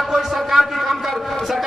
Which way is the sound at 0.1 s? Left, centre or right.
Centre.